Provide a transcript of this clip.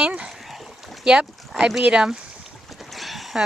Yep, I beat him.